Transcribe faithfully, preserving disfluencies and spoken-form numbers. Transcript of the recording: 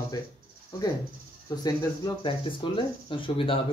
হবে। ওকে, তো সেন্টেন্সগুলো প্র্যাকটিস করলে সুবিধা হবে।